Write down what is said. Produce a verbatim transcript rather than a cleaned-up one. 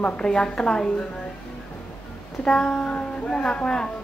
แบบระยะไกล จะได้ น่ารักมาก